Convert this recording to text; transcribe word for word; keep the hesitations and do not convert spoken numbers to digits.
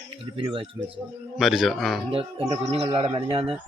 എലിപ്പനി ബാധിച്ച് മരിച്ചത്. മരിച്ചത്, ആ. എന്റെ എന്റെ കുഞ്ഞുങ്ങളുടെ മെനഞ്ഞാന്ന്.